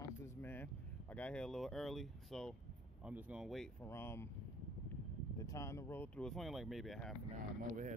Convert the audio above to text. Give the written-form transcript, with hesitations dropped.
Monsters, man. I got here a little early, so I'm just gonna wait for the time to roll through. It's only like maybe a half an hour. I'm over here.